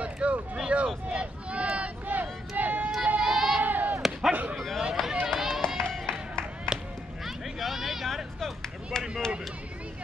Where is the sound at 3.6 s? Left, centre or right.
Right.